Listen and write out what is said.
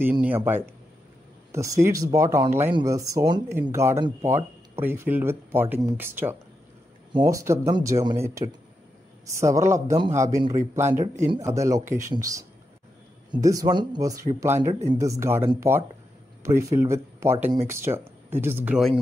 Seen nearby. The seeds bought online were sown in garden pot prefilled with potting mixture. Most of them germinated. Several of them have been replanted in other locations. This one was replanted in this garden pot prefilled with potting mixture. It is growing.